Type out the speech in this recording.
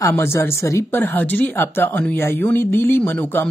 આ મઝાર શરીફ પર હાજરી આપતા અનુયાયીઓની દિલી મનોકામના.